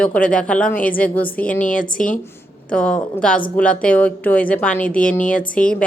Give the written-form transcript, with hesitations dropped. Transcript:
করে দেখালাম। এই যে গুছিয়ে নিয়েছি। তো গাছগুলাতেও একটু এই যে পানি দিয়ে নিয়েছি।